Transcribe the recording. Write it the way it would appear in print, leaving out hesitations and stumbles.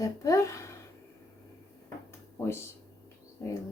Тепер ось цей.